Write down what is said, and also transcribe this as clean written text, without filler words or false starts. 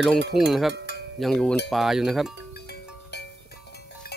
ลงทุ่งนะครับยังอยู่บนป่าอยู่นะครับ